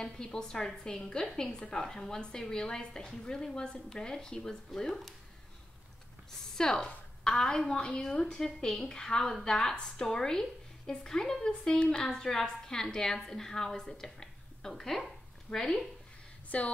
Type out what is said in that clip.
People started saying good things about him once they realized that he really wasn't red, he was blue. So I want you to think how that story is kind of the same as Giraffes Can't Dance, and how is it different? Okay, ready? So